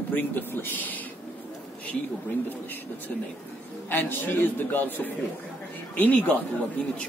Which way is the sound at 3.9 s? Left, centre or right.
Left.